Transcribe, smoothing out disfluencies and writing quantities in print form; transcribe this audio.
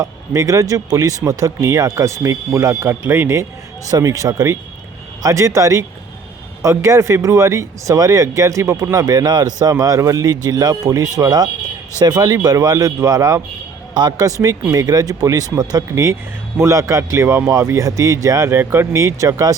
Meghraj police મથકની આકસ્મિક મુલાકાત લઈને સમીક્ષા કરી. આજે તારીખ 11 ફેબ્રુઆરી સવારે 11થી બપોરના 2ના અરસામાં અરવલ્લી જિલ્લા પોલીસ વડા શેફાલી બરવાલ દ્વારા આકસ્મિક મેઘરજ પોલીસ મથકની મુલાકાત લેવામાં આવી હતી, જ્યાં રેકર્ડની ચકાસણી.